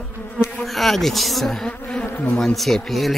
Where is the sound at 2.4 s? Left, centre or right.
Centre.